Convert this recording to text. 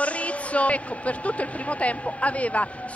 Rizzo, ecco, per tutto il primo tempo aveva